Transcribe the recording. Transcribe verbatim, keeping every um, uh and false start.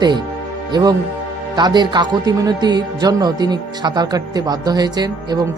এবং তাদের কাকতি মিনতির জন্য তিনি সাঁতার কাটতে বাধ্য হয়েছেন এবং।